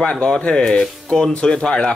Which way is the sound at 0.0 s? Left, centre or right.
Centre.